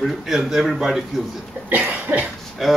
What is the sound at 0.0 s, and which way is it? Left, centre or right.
Speech, centre.